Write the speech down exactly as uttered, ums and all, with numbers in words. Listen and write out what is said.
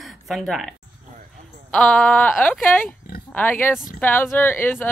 Fun time. Uh, okay. I guess Bowser is